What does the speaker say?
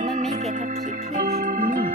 我们没给他贴贴纸。